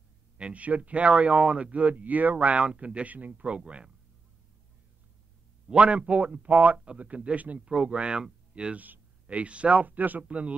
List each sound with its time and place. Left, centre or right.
0.4 s speech: right
3.4 s speech: right
5.7 s speech: right
7.6 s speech: centre
8.7 s speech: right